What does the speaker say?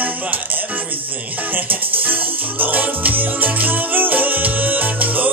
Buy everything. I wanna be on the cover of.